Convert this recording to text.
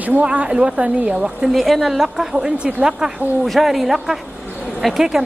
المجموعة الوطنية، وقت اللي أنا نلقح وأنت تلقح وجاري يلقح، هكاك.